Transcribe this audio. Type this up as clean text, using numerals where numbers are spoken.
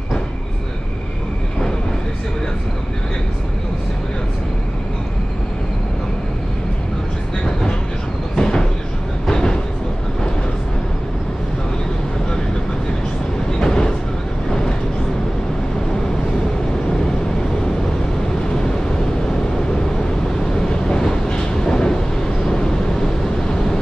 Хуй знает, я все вариации, там я Ленка смотрела, все вариации. Ну, там, короче, с Лего до Воронежа, потом с Воронежа до Лего из Новгорода до Воронежа. Там они только кабеля по 9 часов на день, 20 километров по 9 часов.